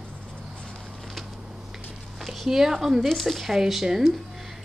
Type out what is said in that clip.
Here on this occasion,